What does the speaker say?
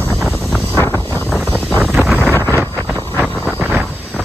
(no speech)